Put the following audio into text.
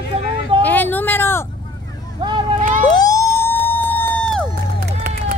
Es el número.